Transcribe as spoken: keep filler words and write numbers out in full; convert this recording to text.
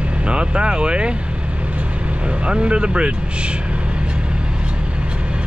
Not that way. Under the bridge.